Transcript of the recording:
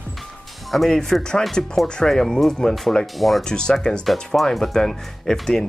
I mean, if you're trying to portray a movement for like 1 or 2 seconds, that's fine. But then if the